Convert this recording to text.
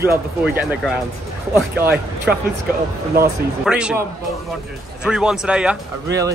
Glove before we get in the ground. What a guy. Trafford's got off from last season. 3-1 Bolton Wanderers today. 3-1 today, yeah? I really